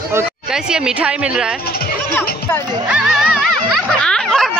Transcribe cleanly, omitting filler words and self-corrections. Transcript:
Guys ये मिठाई मिल रहा है।